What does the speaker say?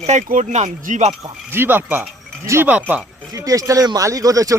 তাই কোড নাম জি বাপ্পা। জি বাপ্পা, জি বাপ্পা। সিটি স্টাইলের মালিক হতে চলে।